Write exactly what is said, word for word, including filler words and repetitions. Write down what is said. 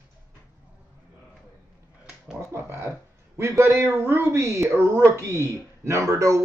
Well, that's not bad. We've got a Ruby rookie, number to